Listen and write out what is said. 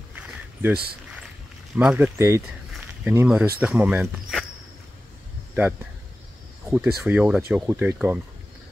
Dus maak de tijd en neem een rustig moment dat goed is voor jou, dat jou goed uitkomt.